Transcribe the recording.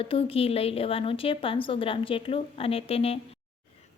બધું ઘી લઈ લેવાનું છે, 500 ગ્રામ જેટલું, અને તેને